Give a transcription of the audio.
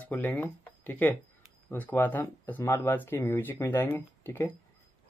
को लेंगे, ठीक है। उसके बाद हम स्मार्ट वॉच की म्यूजिक में जाएंगे, ठीक है।